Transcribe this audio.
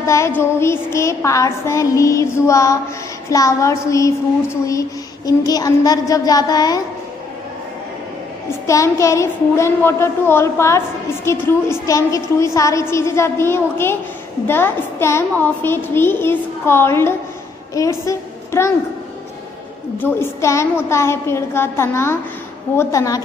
है। जो भी इसके पार्ट्स हैं, लीव्स हुआ, फ्लावर्स हुई, फ्रूट्स हुई, इनके अंदर जब जाता है। Stem carry food and water to all parts. इसके थ्रू, स्टेम के थ्रू ही सारी चीज़ें जाती हैं। Okay, the stem of a tree is called its trunk. जो स्टेम होता है पेड़ का तना, वो तना।